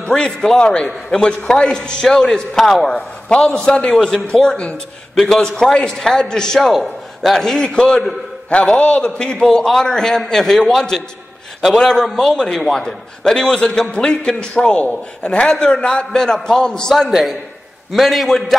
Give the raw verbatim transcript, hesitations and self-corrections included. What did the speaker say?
Brief glory in which Christ showed his power. Palm Sunday was important because Christ had to show that he could have all the people honor him if he wanted, at whatever moment he wanted, that he was in complete control. And had there not been a Palm Sunday, many would die.